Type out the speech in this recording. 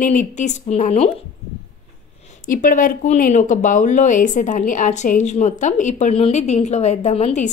నేను ఇది తీసుకున్నాను. ఇప్పటి వరకు నేను ఒక బౌల్లో వేసేదాన్ని ఆ చేంజ్ మొత్తం, ఇప్పటి నుండి దీంట్లో వేద్దామని.